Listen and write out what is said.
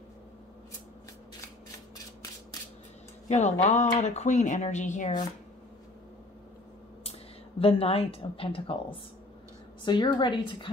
You got a lot of queen energy here. The Knight of Pentacles. So you're ready to